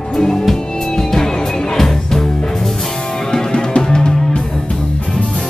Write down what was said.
Please.